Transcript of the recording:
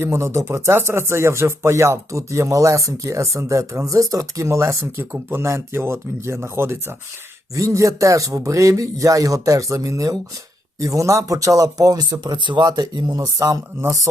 Іменно до процесора, це я вже впаяв. Тут є малесенький SMD транзистор, такий малесенький компонент є, от він є, знаходиться. Він є теж в обриві, я його теж замінив. І вона почала повністю працювати іменно сам насос.